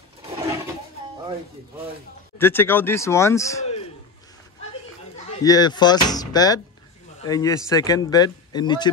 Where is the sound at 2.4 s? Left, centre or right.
Centre.